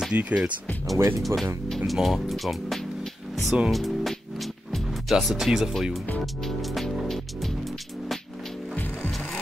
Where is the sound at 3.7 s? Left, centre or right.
Centre.